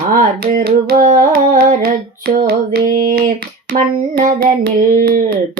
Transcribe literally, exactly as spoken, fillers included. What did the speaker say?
R பெறுவாரச்சோவே மன்னதனில்.